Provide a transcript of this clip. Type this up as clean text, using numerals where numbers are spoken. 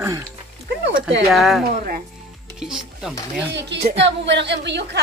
Kenu te. Ki stom ya. Ki stom u barang em yu kha.